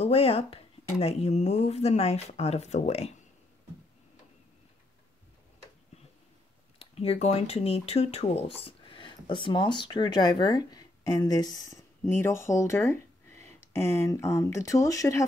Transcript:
The way up and that you move the knife out of the way. You're going to need two tools, a small screwdriver and this needle holder. And the tools should have